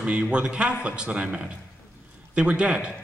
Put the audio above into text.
Me were the Catholics that I met. They were dead.